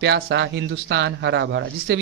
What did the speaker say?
प्यासा, हिंदुस्तान हरा भरा, जिससे भी।